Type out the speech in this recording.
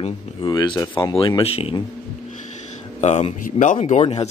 Who is a fumbling machine. Melvin Gordon has